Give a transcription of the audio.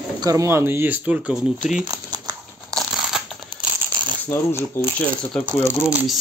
Карманы есть только внутри. Снаружи получается такой огромный.